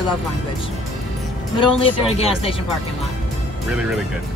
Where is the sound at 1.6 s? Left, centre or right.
Centre.